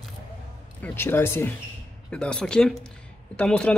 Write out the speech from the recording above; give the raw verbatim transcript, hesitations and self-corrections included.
Vou tirar esse pedaço aqui. E tá mostrando.